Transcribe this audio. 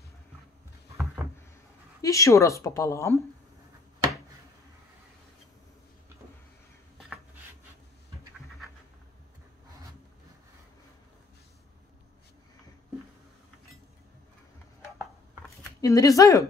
Еще раз пополам. И нарезаю